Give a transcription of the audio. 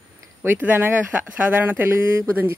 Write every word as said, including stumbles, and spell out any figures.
ಒಯ್ತದನಾಗ ಸಾಧಾರಣ ತೆಲುಪುದೊಂಜಿ.